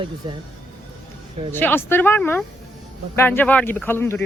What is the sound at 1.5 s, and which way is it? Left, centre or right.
Speech, centre.